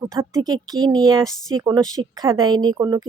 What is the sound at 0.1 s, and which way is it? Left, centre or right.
Speech, centre.